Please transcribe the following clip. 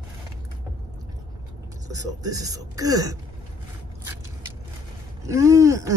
So this is so good.